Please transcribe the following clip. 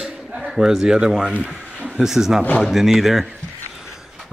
Whereas the other one, this is not plugged in either.